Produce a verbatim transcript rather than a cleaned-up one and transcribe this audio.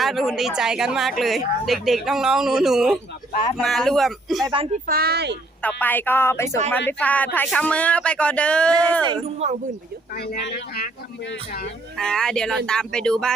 หนูดีใจกันมากเลย เด็กๆ น้องๆ หนูๆ มาร่วม ไปบ้านพี่ฝ้าย ต่อไปก็ไปส่งบ้านพี่ฟาดพายข้าเมือไปก่อนเด้อ เสียงดุงมองบืนไปเยอะ ไปแล้วนะคะคำมือจ้า อ่าเดี๋ยวเราตามไปดูบ้าน